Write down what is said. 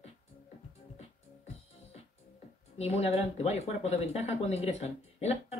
Mimoun adelante, varios cuerpos de ventaja cuando ingresan en la